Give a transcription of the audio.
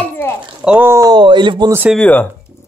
Oo, Elif bunu seviyor.